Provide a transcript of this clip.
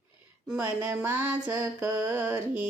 मन माझ करी.